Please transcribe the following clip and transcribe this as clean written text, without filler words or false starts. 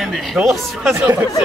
どうしましょう。